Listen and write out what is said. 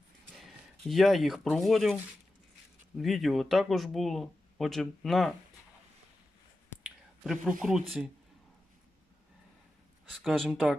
Я їх проводив, відео також було. Отже, при прокрутці, скажімо так,